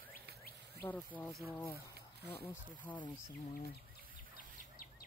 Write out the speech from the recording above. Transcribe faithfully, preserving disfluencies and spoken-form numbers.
butterflies at all. Not unless they're hiding somewhere.